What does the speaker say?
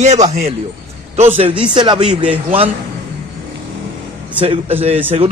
Evangelio. Entonces dice la Biblia en Juan, segundo.